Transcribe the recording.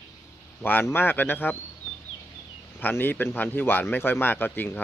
หวานมากเลยนะครับ พันธุ์นี้เป็นพันธุ์ที่หวานไม่ค่อยมากก็จริงครับ